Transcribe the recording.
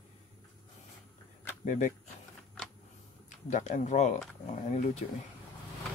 Bebek duck and roll. Nah, ini lucu nih.